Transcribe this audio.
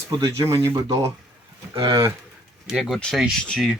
Podejdziemy niby do jego części.